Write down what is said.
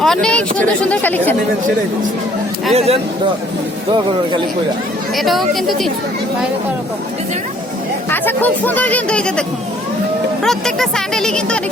অনেক সুন্দর সুন্দর কালেকশন। নেবেন সেটাই দিচ্ছি। নিয়ে যান, দোয়া করবেন খালি কইরা। এটাও কিন্তু 300, বাইরে তো আরো কম। আচ্ছা, খুব সুন্দর কিন্তু। এই যে দেখুন, প্রত্যেকটা স্যান্ডেলই কিন্তু অনেক।